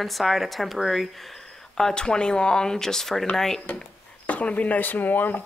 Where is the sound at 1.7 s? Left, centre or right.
Centre.